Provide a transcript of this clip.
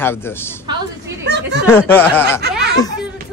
Have this. How is it cheating? It's still the Yeah, it's still the